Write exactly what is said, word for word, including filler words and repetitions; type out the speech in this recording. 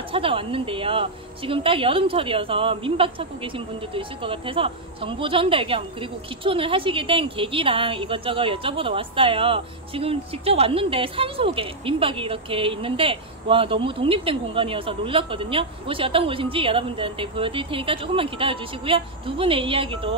찾아왔는데요. 지금 딱 여름철이어서 민박 찾고 계신 분들도 있을 것 같아서 정보 전달 겸 그리고 귀촌을 하시게 된 계기랑 이것저것 여쭤보러 왔어요. 지금 직접 왔는데 산속에 민박이 이렇게 있는데 와, 너무 독립된 공간이어서 놀랐거든요. 이곳이 어떤 곳인지 여러분들한테 보여드릴 테니까 조금만 기다려 주시고요. 두 분의 이야기도.